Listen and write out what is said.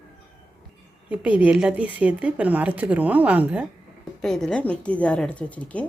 இப்போ இது எல்லாத்தையும் சேர்த்து இப்போ நம்ம அரைச்சிக்கிடுவோம் வாங்க. இப்போ இதில் மிக்சி ஜார் எடுத்து வச்சுருக்கேன்.